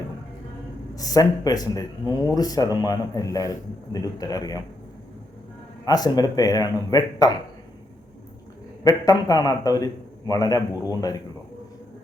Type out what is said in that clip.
100%, 100% എല്ലാവർക്കും ഇതിന്റെ ഉത്തരം അറിയാം. ആ സിനിമയുടെ പേരാണ് വെട്ടം. വെട്ടം കാണാത്തവർ വളരെ അപൂർവം ഉണ്ടായിരിക്കുള്ളൂ.